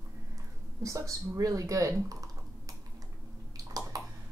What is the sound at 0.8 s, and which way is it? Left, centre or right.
A woman's voice, right.